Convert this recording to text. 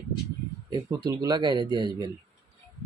এই পুতুলগুলা গাইরে দিয়ে আসবেন।